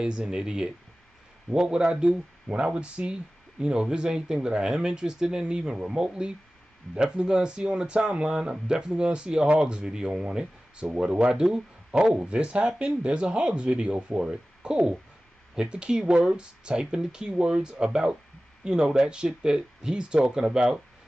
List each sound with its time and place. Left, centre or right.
0.0 s speech: centre